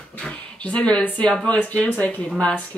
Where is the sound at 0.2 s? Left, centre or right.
Centre.